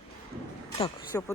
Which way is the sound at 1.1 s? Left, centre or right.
Centre.